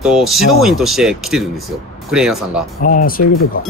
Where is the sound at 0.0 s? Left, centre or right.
Centre.